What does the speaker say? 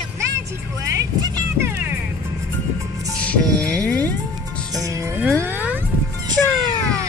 Magic word together. 2, 2,